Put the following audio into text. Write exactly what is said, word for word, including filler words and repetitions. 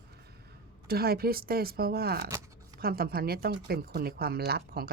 The High Priestess เพราะว่าความสัมพันธ์นี้ต้องเป็นคนในความลับของกัน